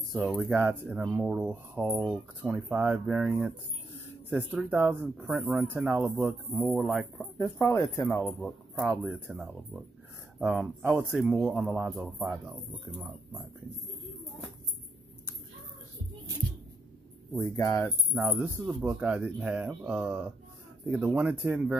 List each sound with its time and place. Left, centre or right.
0.1 s speech: centre
7.3 s speech: centre
17.3 s speech: centre
18.1 s speech: centre